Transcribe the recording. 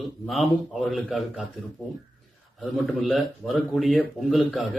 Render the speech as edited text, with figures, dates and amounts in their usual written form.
நாமும் அவர்களுக்காக காத்திருப்போம். அது மட்டுமல்ல, வரக்கூடிய பொங்கலுக்காக.